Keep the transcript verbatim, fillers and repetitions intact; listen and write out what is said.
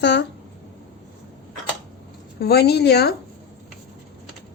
Vanilya.